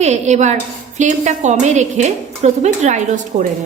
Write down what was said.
এবার ফ্লেমটা কমে রেখে প্রথমে ড্রাই রোস্ট করে নেব।